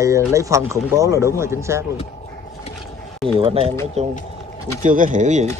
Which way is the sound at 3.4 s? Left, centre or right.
Centre.